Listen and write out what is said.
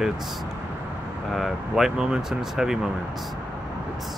Its light moments and its heavy moments. Its